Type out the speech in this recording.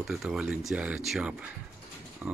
Вот этого лентяя Чап.